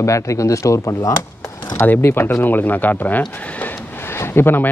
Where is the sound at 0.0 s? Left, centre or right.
Left.